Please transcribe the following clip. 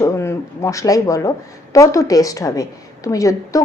মশলাই বলো, তত টেস্ট হবে। তুমি যত।